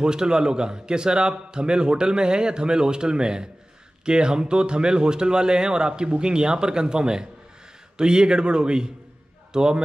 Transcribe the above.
Hostel वालों का कि सर आप थमेल होटल में हैं या थमेल हॉस्टल में हैं, कि हम तो थमेल हॉस्टल वाले हैं और आपकी बुकिंग यहाँ पर कंफर्म है। तो ये गड़बड़ हो गई। तो अब।